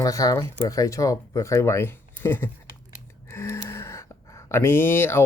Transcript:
ราคาไหมเผื่อใครชอบเผื่อใครไหว อันนี้เอา